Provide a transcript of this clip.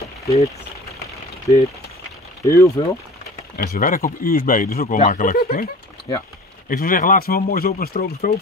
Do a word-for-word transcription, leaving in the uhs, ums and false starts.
Dit, dit, heel veel. En ze werken op U S B, dus ook wel Ja. makkelijk. Hè? Ja. Ik zou zeggen, laat ze maar mooi zo op een stroboscoop.